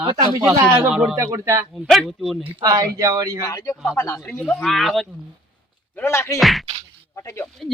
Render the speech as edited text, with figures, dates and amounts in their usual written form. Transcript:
તમે કેટલા આયા છો ગોડતા ગોડતા? આમ જેવો તેવો નહીં. આઈ જા વળી, હા. મારજો કે બાપા, લાકડી મેલો. મેલો લાકડી. પટે ગયો.